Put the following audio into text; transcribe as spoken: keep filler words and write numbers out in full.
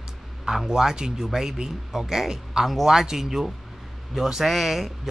I'm watching you, baby. Ok. I'm watching you. Yo sé. Yo